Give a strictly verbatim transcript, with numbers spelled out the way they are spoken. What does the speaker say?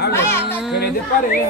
Pero es de pareja.